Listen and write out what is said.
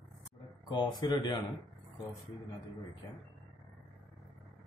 Coffee റെഡിയാണ്. Coffee ഇതിനകത്തേക്ക് ഒഴിക്കാം.